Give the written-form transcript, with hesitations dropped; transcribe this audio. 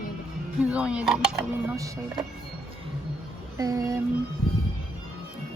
117'ymiş bu minnoş şeyde.